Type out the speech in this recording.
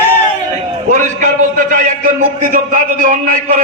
পরিষ্কার বলতে চাই, একজন মুক্তিযোদ্ধা যদি অন্যায় করে।